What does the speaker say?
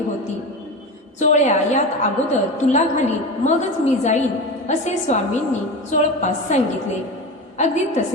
होती. चोळ्या, यात अगोदर तुला घालीन, मगच मी जाईन, असे स्वामींनी चोळप्पास सांगितले. अगदी तसे.